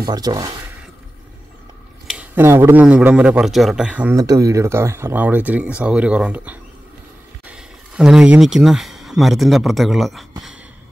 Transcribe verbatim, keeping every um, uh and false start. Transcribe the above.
പറിച്ചു തുടങ്ങാം. ഞാൻ അവിടെ നിന്ന് ഇവിടം വരെ പറിച്ചു വരട്ടെ, എന്നിട്ട് വീഡിയോ എടുക്കാവേ, കാരണം അവിടെ ഇച്ചിരി സൗകര്യ കുറവുണ്ട്. അങ്ങനെ ഈ നിൽക്കുന്ന മരത്തിന്റെ അപ്പുറത്തേക്കുള്ള.